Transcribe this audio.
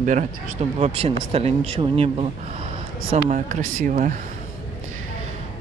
Убирать, чтобы вообще на столе ничего не было. Самое красивое.